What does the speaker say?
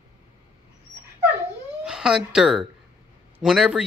Hunter, whenever